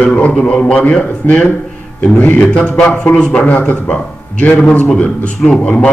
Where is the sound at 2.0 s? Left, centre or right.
Left.